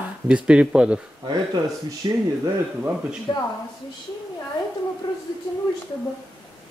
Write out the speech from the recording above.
Без перепадов. А это освещение, да, это лампочки? Да, освещение. А это мы просто затянули, чтобы.